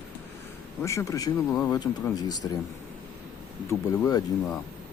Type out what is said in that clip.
В общем, причина была в этом транзисторе W1A.